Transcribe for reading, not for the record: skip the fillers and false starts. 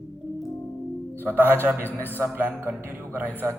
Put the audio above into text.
स्वतःच्या बिझनेसचा plan continue करायचा.